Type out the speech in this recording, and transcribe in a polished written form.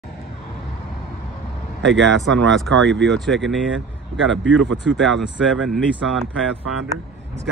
Hey guys, Sunrise Collierville checking in. We got a beautiful 2007 Nissan Pathfinder. It's got